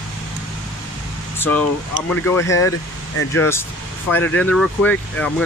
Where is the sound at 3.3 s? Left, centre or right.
Centre.